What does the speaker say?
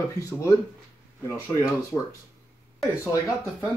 A piece of wood, and I'll show you how this works. Okay, so I got the fence.